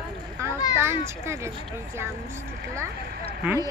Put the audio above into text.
Alttan çıkarız biz yanlışlıkla. Hı?